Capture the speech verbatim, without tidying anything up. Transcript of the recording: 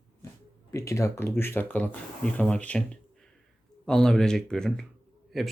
iki dakikalık, üç dakikalık yıkamak için alınabilecek bir ürün.